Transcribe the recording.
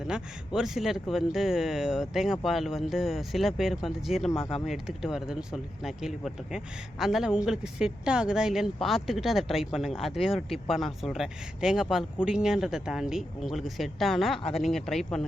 ஒரு சிலருக்கு வந்து தேங்காய் பால் வந்து சில பேருக்கு வந்து ஜீரணமாகாமல் எடுத்துக்கிட்டு வருதுன்னு சொல்லி நான் கேள்விப்பட்டிருக்கேன். அதனால் உங்களுக்கு செட் ஆகுதா இல்லைன்னு பார்த்துக்கிட்டு அதை ட்ரை பண்ணுங்கள். அதுவே ஒரு டிப்பாக நான் சொல்கிறேன். தேங்காய் பால் குடிங்கன்றதை தாண்டி உங்களுக்கு செட் ஆனால் அதை நீங்கள் ட்ரை பண்ணுங்கள்.